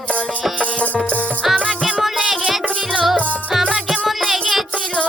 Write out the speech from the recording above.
জলে। আমার কেমন লেগেছিল, আমার কেমন লেগেছিল।